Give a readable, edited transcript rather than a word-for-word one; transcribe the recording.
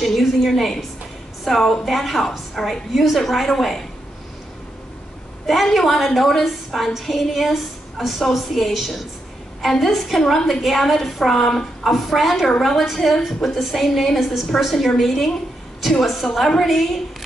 Using your names. So that helps, all right? Use it right away. Then you want to notice spontaneous associations. And this can run the gamut from a friend or relative with the same name as this person you're meeting to a celebrity.